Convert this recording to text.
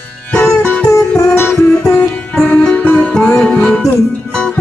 (no speech)